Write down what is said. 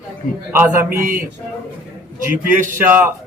आज आम्ही GBSच्या.